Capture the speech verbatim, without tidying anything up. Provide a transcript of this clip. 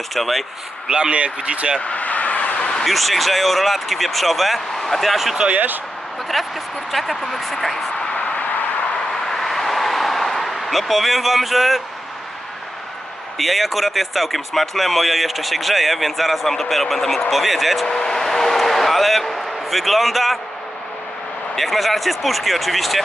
Dla mnie, jak widzicie, już się grzeją roladki wieprzowe. A ty, Asiu, co jesz? Potrawkę z kurczaka po meksykańsku. No powiem wam, że jej akurat jest całkiem smaczne, moje jeszcze się grzeje, więc zaraz wam dopiero będę mógł powiedzieć. Ale wygląda jak na żarcie z puszki oczywiście.